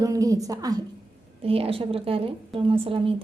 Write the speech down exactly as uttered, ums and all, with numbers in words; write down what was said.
घ्यायचा आहे. तर हे अशा प्रकारे मसाला मी.